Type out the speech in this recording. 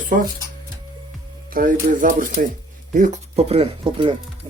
Все. Та якби забрусний віск попри.